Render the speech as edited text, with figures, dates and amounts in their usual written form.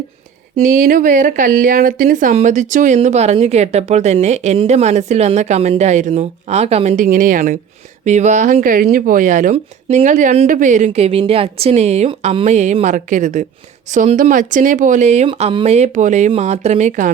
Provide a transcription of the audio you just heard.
നീനു വേറെ കല്യാണത്തിന് സമ്മതിച്ചു എന്ന് പറഞ്ഞു കേട്ടപ്പോൾ തന്നെ എന്റെ മനസ്സിൽ വന്ന കമന്റായിരുന്നു. ആ കമൻറ്റ് ഇങ്ങനെയാണ്: വിവാഹം കഴിഞ്ഞു പോയാലും നിങ്ങൾ രണ്ടുപേരും കെവിന്റെ അച്ഛനെയും അമ്മയെയും മറക്കരുത്. സ്വന്തം അച്ഛനെ പോലെയും അമ്മയെ പോലെയും മാത്രമേ കാണാവൂ.